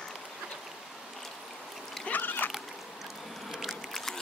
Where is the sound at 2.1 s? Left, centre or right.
Left.